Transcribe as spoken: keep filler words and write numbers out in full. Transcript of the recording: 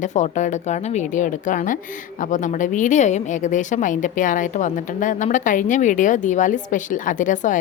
Photo എടുക്കുകയാണ്, video എടുക്കുകയാണ്. അപ്പോൾ നമ്മുടെ വീഡിയോയും ഏകദേശം വൈൻഡപ്പ് ചെയ്യാറായിട്ട് വന്നിട്ടുണ്ട്. നമ്മുടെ കഴിഞ്ഞ വീഡിയോ ദീപാവലി സ്പെഷ്യൽ അതിരസമായിരുന്നു.